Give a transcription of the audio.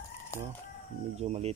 No? Medyo maliit.